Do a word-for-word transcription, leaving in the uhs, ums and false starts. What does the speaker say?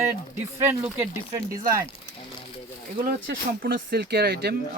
Different লুকের different design. এগুলো হচ্ছে সম্পূর্ণ সিল্কের আইটেম।